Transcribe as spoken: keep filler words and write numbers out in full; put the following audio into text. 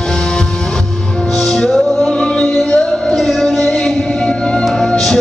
Show me the beauty.